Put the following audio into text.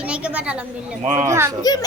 के बाद अल्हम्दुलिल्लाह। माशाअल्लाह।